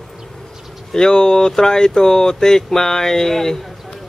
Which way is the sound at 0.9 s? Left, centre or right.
Left.